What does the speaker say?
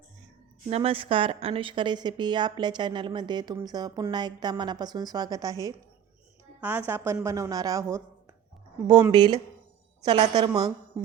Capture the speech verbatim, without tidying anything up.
नमस्कार, अनुष्का रेसिपी या आपल्या चॅनलमध्ये तुमचं पुन्हा एकदा मनापासून स्वागत आहे. आज आपण बनवणार आहोत बोंबील. चला तर मग.